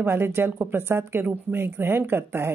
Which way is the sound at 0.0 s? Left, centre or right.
Right.